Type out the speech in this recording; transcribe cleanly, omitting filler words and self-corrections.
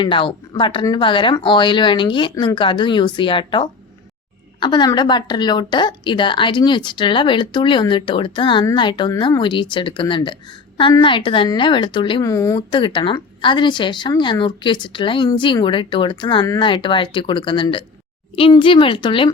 ഉണ്ടാവും. ബട്ടറിന് പകരം ഓയിൽ വേണമെങ്കിൽ നിങ്ങൾക്ക് അതും യൂസ് ചെയ്യാം കേട്ടോ. അപ്പോൾ നമ്മുടെ ബട്ടറിലോട്ട് ഇത് അരിഞ്ഞു വെച്ചിട്ടുള്ള വെളുത്തുള്ളി ഒന്ന് ഇട്ട് കൊടുത്ത് നന്നായിട്ടൊന്ന് മുരിയിച്ചെടുക്കുന്നുണ്ട്. നന്നായിട്ട് തന്നെ വെളുത്തുള്ളി മൂത്ത് കിട്ടണം. അതിനുശേഷം ഞാൻ നുറുക്കി വെച്ചിട്ടുള്ള ഇഞ്ചിയും കൂടെ ഇട്ട് കൊടുത്ത് നന്നായിട്ട് വഴറ്റി കൊടുക്കുന്നുണ്ട്. ഇഞ്ചിയും വെളുത്തുള്ളിയും.